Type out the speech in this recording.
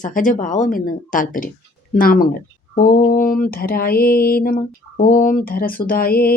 സഹജഭാവമെന്ന് താല്പര്യം. നാമങ്ങൾ: ഓം ധരായേ നമ, ഓം ധരസുധായേ.